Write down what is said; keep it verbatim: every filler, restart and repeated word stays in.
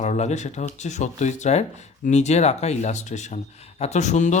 ভালো লাগে সেটা হচ্ছে সত্যজিৎ রায়ের নিজের আঁকা ইলাস্ট্রেশন। এত সুন্দর।